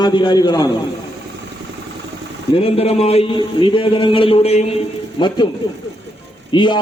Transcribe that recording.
അധികാരികളാണ്. നിരന്തരമായി നിവേദനങ്ങളിലൂടെയും മറ്റും ഈ